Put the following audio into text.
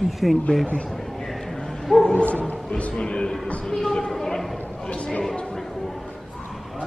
What do you think, baby? This is a different one, but it still looks pretty cool.